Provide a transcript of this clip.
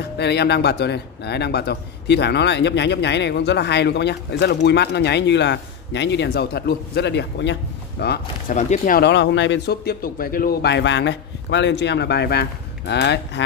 Đây là em đang bật rồi này. Đấy, đang bật rồi. Thi thoảng nó lại nhấp nháy nhấp nháy này cũng rất là hay luôn các bác nhá. Rất là vui mắt, nó nháy như đèn dầu thật luôn, rất là đẹp các bác nhá. Đó, sản phẩm tiếp theo đó là hôm nay bên shop tiếp tục về cái lô bài vàng đây. Các bác lên cho em là bài vàng. Đấy,